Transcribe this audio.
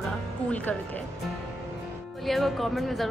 Cool करके। बोलिएगा comment में ज़रूर।